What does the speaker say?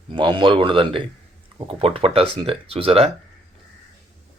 మామూలుగా ఉండదండి, ఒక పట్టు పట్టాల్సిందే. చూసారా?